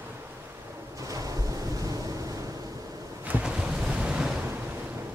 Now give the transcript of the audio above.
(no speech)